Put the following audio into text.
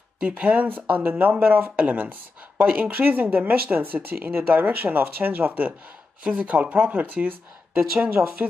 depends on the number of elements. By increasing the mesh density in the direction of change of the physical properties, the change of